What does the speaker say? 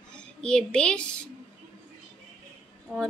ये बेस और।